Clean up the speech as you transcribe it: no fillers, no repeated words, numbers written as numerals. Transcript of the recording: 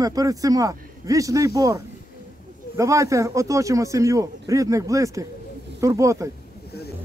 Перед всіма вічний борг. Давайте оточимо сім'ю, рідних, близьких, турботою.